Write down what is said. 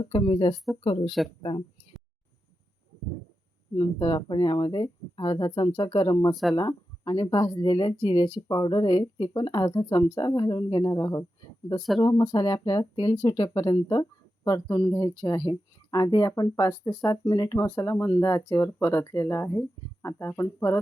कमी जास्त करू शकता. नंतर आपण यामध्ये अर्धा चमचा गरम मसाला आणि भाजलेल्या जिऱ्याची पावडर आहे ती पण अर्धा चमचा घालून घेणार आहोत. आता सर्व मसाले आपल्याला तेल सुटेपर्यंत परतून घ्यायचे आहे. आधी आपण 5 ते 7 मिनिट मसाला मंद आचेवर परतलेला आहे. आता आपण परत.